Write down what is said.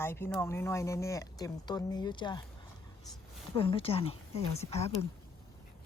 ายพี่น้องน้อยๆแน่ๆเต็มต้นนี่อยู่จ้า เบิ่งด้วยจ้านี่เดี๋ยวสิพาเบิ่ง